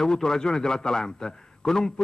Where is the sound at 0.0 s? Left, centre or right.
Centre.